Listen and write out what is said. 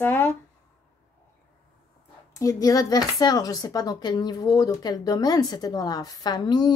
Ça. Il y a des adversaires, alors je ne sais pas dans quel niveau, dans quel domaine, c'était dans la famille,